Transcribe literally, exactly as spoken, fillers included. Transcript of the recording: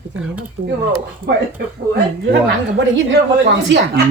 คือบอกข่อยปู อยู่ข้างหลังก็บ่ได้ยินเด้อกองเสีย